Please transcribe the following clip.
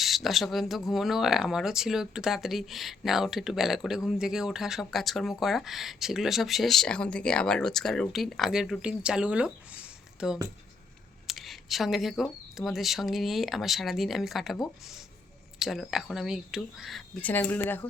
10টা পর্যন্ত ঘুমানো, আর আমারও ছিল একটু তাড়াতাড়ি না উঠে একটু বেলা করে ঘুম থেকে ওঠা, সব কাজকর্ম করা, সেগুলো সব শেষ। এখন থেকে আবার রোজকার রুটিন, আগের রুটিন চালু হলো। তো সঙ্গে থেকো, তোমাদের সঙ্গে নিয়েই আমার সারাদিন আমি কাটাবো। চলো এখন আমি একটু বিছানাগুলো দেখো।